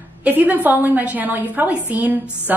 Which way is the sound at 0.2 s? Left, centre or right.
Right.